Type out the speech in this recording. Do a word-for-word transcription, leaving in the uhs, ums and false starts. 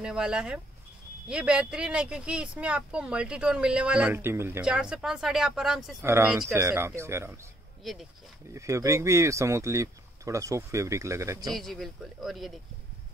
होने वाला है। ये बेहतरीन है क्योंकि इसमें आपको मल्टी टोन मिलने वाला, मल्टी मिलने चार से पांच साड़ी आप आराम से आराम से आराम से आराम से। ये देखिए, ये फैब्रिक भी स्मूथली थोड़ा सॉफ्ट फैब्रिक लग रहा है। जी जी बिल्कुल। और ये देखिए।